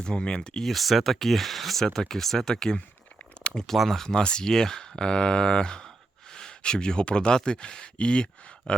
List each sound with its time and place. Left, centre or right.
0.0 s speech: centre
0.6 s speech: centre
3.4 s a sound: centre
3.8 s speech: centre